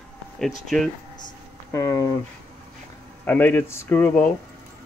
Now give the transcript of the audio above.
It's just I made it screwable.